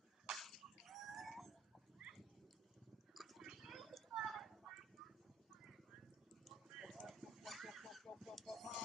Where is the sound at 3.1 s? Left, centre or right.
Centre.